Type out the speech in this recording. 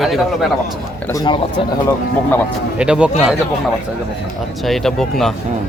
এটা হলো বেটা বাচ্চা, এটা ষাঁড় বাচ্চা, এটা হলো বকনা বাচ্চা। এটা বকনা? এই যে বকনা বাচ্চা, এই যে বকনা। আচ্ছা, এটা বকনা।